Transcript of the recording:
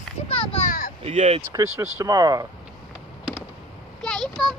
Tomorrow. Yeah, it's Christmas tomorrow. Get your.